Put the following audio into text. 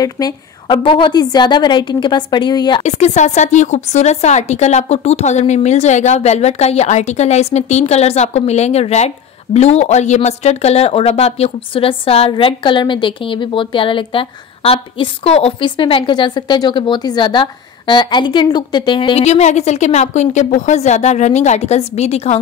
में और बहुत ही ज्यादा वैरायटी इनके पास पड़ी हुई है। इसके साथ साथ ये खूबसूरत सा आर्टिकल आपको 2000 में मिल जाएगा। वेलवेट का ये आर्टिकल है, इसमें 3 कलर्स आपको मिलेंगे, रेड, ब्लू और ये मस्टर्ड कलर। और अब आप ये खूबसूरत सा रेड कलर में देखें, ये भी बहुत प्यारा लगता है। आप इसको ऑफिस में पहन कर जा सकते हैं, जो कि बहुत ही ज्यादा एलिगेंट लुक देते हैं। वीडियो में आगे चल के मैं आपको इनके बहुत ज्यादा रनिंग आर्टिकल्स भी दिखाऊंगी।